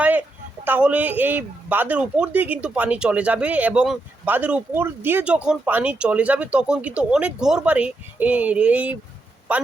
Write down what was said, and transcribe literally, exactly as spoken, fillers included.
তাহলে এই বাঁধের উপর দিয়ে কিন্তু পানি চলে যাবে এবং বাঁধের উপর দিয়ে যখন পানি চলে যাবে তখন কিন্তু অনেক ঘর বাড়ি এই এই। পানি।